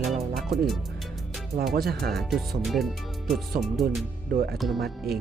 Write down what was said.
แล้วเรารักคนอื่น เราก็จะหาจุดสมดุลโดยอัตโนมัติเอง